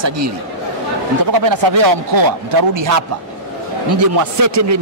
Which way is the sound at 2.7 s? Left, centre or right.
Right.